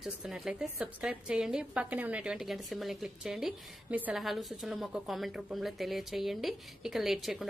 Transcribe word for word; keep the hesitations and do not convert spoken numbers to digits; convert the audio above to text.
చూస్తున్నట్లయితే సబ్స్క్రైబ్ చేయండి, పక్కనే ఉన్నటువంటి గంట సింబల్ని క్లిక్ చేయండి. మీ సలహాలు సూచనలు మాకు కామెంట్ రూపంలో తెలియచేయండి. ఇక లేట్ చేయకుండా.